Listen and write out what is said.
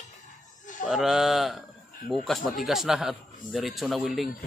Para bukas matigas na at diretso na welding.